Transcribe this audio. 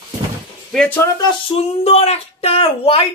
পেছনে তো সুন্দর একটা হোয়াইট।